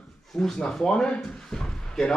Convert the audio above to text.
Fuß nach vorne. Genau.